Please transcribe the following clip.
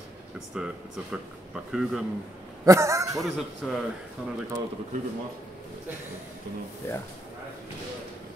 It's a Bakugan. What is it, Connor? They call it the Bakugan what? I don't know. Yeah.